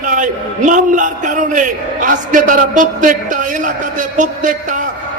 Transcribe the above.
মামলার কারণে আজকে তারা প্রত্যেকটা এলাকাতে, প্রত্যেকটা